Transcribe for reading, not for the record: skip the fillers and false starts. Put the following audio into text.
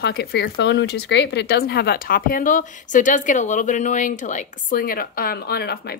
Pocket for your phone, which is great, but it doesn't have that top handle, so it does get a little bit annoying to like sling it on and off my